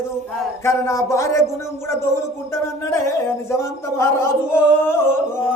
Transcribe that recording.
కానీ నా భార్య గుణం కూడా దొగులుకుంటానన్నాడే నిజమంత మహారాజు.